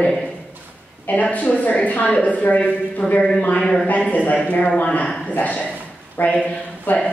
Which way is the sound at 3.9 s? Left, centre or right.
Left.